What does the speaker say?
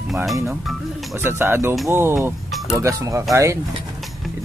Kumain, no? Basta sa adobo, wagas makakain.